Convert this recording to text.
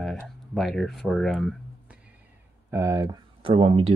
lighter for when we do